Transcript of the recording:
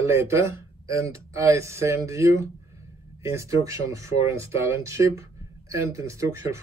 Letter, and I send you instruction for installing chip and instruction.